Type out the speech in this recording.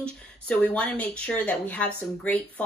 So we want to make sure that we have some great fall.